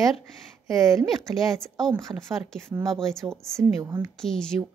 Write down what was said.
المقلاة او مخنفر كيف ما بغيتو سميوهم، كيجيو.